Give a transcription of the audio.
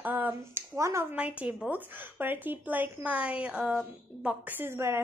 One of my tables where I keep like my boxes where I